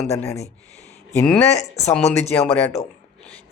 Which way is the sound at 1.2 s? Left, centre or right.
Centre.